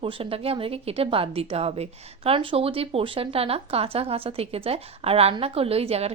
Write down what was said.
পোর্শনটাকে আমাদেরকে কেটে বাদ দিতে হবে, কারণ সবুজ এই পোর্শনটা না কাঁচা কাঁচা থেকে যায়, আর রান্না করলে ওই জায়গাটা।